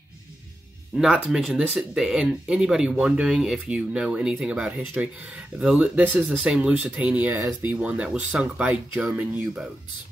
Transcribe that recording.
Not to mention this, and anybody wondering if you know anything about history, this is the same Lusitania as the one that was sunk by German U-boats.